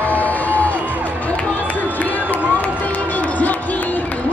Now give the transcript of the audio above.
The Monster Jam Hall of Fame inductee.